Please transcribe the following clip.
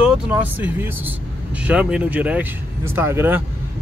Todos os nossos serviços, chame aí no direct, Instagram.